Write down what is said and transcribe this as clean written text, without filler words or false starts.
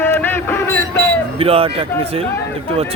বিরাট এক মিছিল দেখতে পাচ্ছি।